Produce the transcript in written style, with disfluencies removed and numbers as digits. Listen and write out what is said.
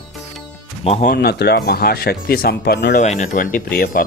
మహోన్నతుడ, మహాశక్తి సంపన్నుడు అయినటువంటి ప్రియ.